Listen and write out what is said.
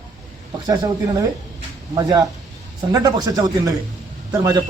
पक्षाच्या वतीने नव्हे, माझ्या संघटना पक्षाच्या वतीने नव्हे, तर माझ्या.